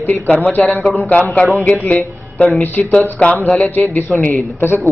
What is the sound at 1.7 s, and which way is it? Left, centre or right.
Speech, left.